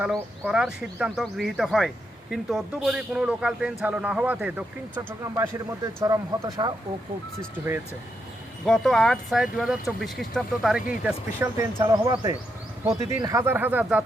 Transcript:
চালু করার সিদ্ধান্ত গৃহীত হয়, কিন্তু অদ্যাবধি কোনো লোকাল ট্রেন চালু না হওয়াতে দক্ষিণ চট্টগ্রামবাসীর মধ্যে চরম হতাশা ও ক্ষোভ সৃষ্টি হয়েছে। গত 8/4/2024 খ্রিস্টাব্দ তারিখে ঈদ স্পেশাল ট্রেন চালু হওয়াতে প্রতিদিন হাজার হাজার যাত্রী।